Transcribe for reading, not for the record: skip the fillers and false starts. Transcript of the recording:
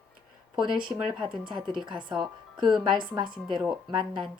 보내심을 받은 자들이 가서 그 말씀하신 대로 만난.